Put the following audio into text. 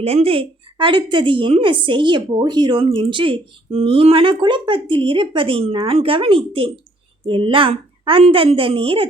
இழந்து அடுத்தது என்ன செய்ய போகிறோம் என்று நீ மனக்குழப்பத்தில் இருப்பதை நான் கவனித்தேன். எல்லாம் அந்தந்த நேர.